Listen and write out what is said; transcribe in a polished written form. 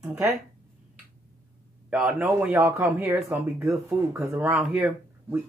Okay? Y'all know when y'all come here, it's going to be good food because around here, we